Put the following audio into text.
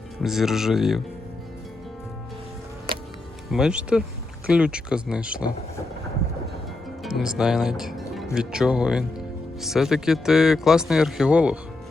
Зіржавів. Бачите, ключика знайшла. Не знаю навіть, від чого він. Все-таки ти класний археолог.